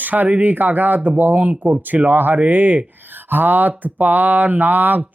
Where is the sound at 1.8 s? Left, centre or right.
Right.